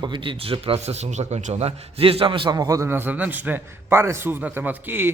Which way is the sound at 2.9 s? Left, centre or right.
Right.